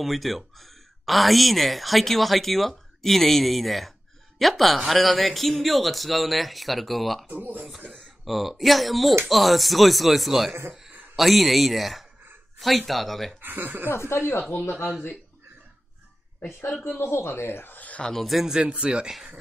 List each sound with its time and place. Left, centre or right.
0.0 s speech: centre
7.2 s speech: right
7.9 s speech: centre
13.4 s speech: right
13.8 s speech: left
16.8 s speech: left
17.7 s a sound: left
18.0 s speech: centre
18.5 s speech: centre